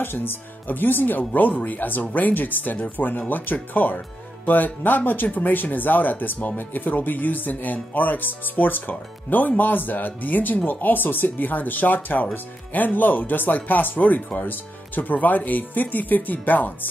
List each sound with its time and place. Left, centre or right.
0.0 s speech: left